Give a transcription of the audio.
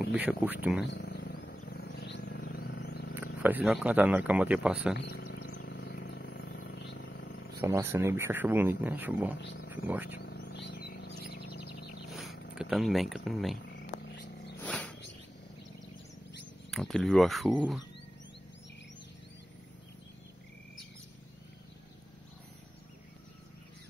O bicho acostuma, né? Faz uma cantada na hora que a moto ia passando. Só nascendo aí, o bicho acha bonito, né? Acha bom, acho gosta. Cantando bem, cantando bem. Ontem ele viu a chuva.